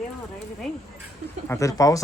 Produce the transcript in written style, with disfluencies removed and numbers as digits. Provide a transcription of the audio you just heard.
आता पाऊस.